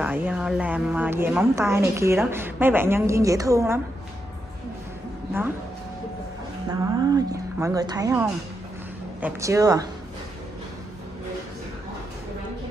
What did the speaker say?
Lại làm về móng tay này kia đó, mấy bạn nhân viên dễ thương lắm. Đó. Đó, mọi người thấy không? Đẹp chưa?